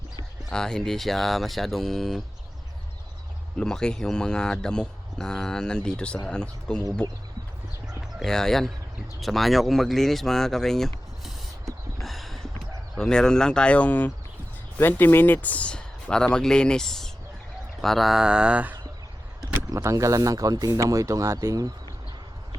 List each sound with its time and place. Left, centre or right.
0.5 s speech: centre
3.6 s speech: centre
8.2 s speech: centre
11.6 s a sound: centre
13.0 s speech: centre
19.7 s speech: right